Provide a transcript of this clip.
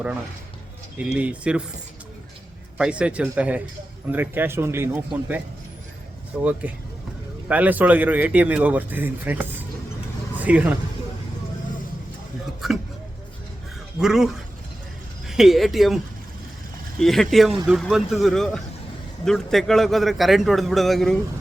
ಬರೋಣ. ಇಲ್ಲಿ ಸಿರ್ಫ್ ಪೈಸೆ ಚಲ್ತಾ ಹೇ, ಅಂದರೆ cash only, no PhonePe. So okay, palace ಒಳಗಿರೋ ATMಗೆ ಹೋಗಿ ಬರ್ತಿದ್ದೀನಿ ಫ್ರೆಂಡ್ಸ್, ಸಿಗೋಣ. ಗುರು, ATM ದುಡ್ಡು ಬಂತು ಗುರು. ದುಡ್ಡು ತೆಕ್ಕೊಳ್ಳೋಕೆ ಹೋದ್ರೆ ಕರೆಂಟ್ ಹೊಡೆದು ಬಿಡೋದ ಗುರು.